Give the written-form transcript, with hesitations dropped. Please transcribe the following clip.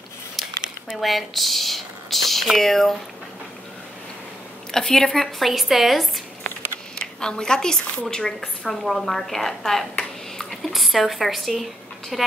We went to a few different places. We got these cool drinks from World Market, but I've been so thirsty today.